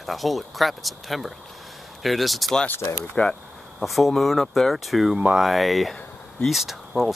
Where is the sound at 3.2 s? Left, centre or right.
Left.